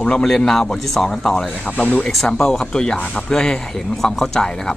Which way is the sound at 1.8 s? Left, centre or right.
Left.